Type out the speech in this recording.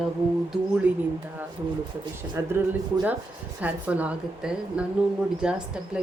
ಧೂಳಿನಿಂದ, ಧೂಳು ಪ್ರದೂಷಣ, ಅದರಲ್ಲಿ ಕೂಡ ಹೇರ್ ಫಾಲ್ ಆಗುತ್ತೆ. ನಾನು ನೋಡಿ ಜಾಸ್ತಿ ಅಪ್ಲೈ.